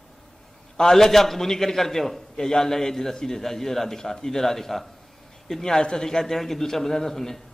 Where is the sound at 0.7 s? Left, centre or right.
Centre.